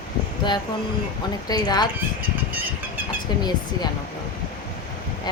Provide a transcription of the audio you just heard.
তো এখন অনেকটাই রাত। আজকে আমি এসেছি কেন?